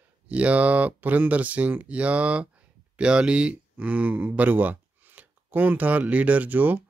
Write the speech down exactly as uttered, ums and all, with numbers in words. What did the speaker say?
या पुरिंदर सिंह या प्याली बरुआ। कौन था लीडर जो?